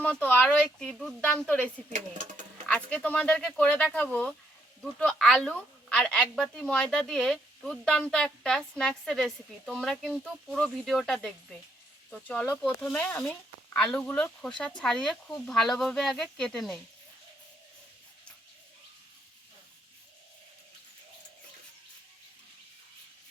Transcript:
মতো আরও একটি দুর্দান্ত রেসিপি নিয়ে। আজকে তোমাদেরকে করে দেখাবো দুটো আলু আর এক বাটি ময়দা দিয়ে দুর্দান্ত একটা স্ন্যাক্সের রেসিপি। তোমরা কিন্তু পুরো ভিডিওটা দেখবে। তো চলো, প্রথমে আমি আলুগুলোর খোসা ছাড়িয়ে খুব ভালোভাবে আগে কেটে নেই।